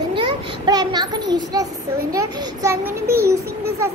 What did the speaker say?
But I'm not going to use it as a cylinder, so I'm going to be using this as